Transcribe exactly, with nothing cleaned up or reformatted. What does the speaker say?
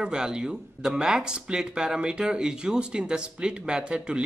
Value. The max split parameter is used in the split method to